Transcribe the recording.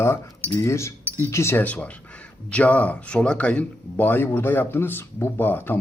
1, 2 ses var. Ca sola kayın. Ba'yı burada yaptınız. Bu ba. Tamam.